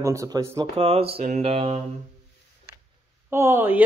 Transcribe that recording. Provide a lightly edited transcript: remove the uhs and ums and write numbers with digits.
Wants to play slot cars and oh yeah.